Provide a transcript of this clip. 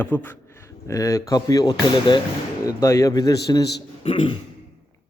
Yapıp kapıyı otele de dayayabilirsiniz.